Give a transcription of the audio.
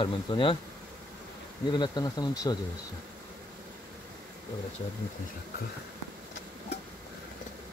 Alarmem, co nie? Nie wiem, jak to na samym przodzie jeszcze. Dobra, trzeba dmuchnąć lekko.